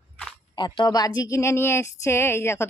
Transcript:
এত বাজি কিনে নিয়ে এসছে, এই দেখো।